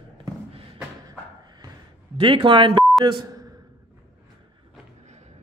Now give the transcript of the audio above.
Decline, bitches.